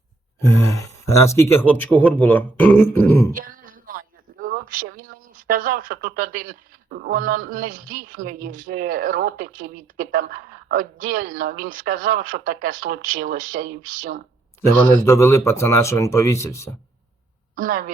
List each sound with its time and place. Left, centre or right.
0.6 s speech: centre
3.3 s a man's voice: right
15.0 s speech: centre
17.5 s a woman's voice: right